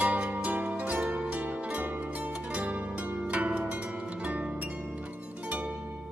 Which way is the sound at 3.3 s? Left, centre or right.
Right.